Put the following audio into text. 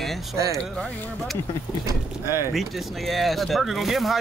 It's all good. I ain't worried about it. Hey. Beat this nigga ass up. That burger gonna get him high.